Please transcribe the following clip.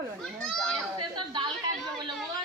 এসছে তো ডাল কাটবে বলে ও।